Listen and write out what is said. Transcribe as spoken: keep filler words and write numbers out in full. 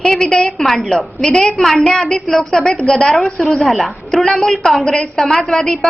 हे विधेयक मांडलं. विधेयक मांडण्याआधीच लोकसभेत गदारोळ सुरू झाला. तृणमूल काँग्रेस, समाजवादी.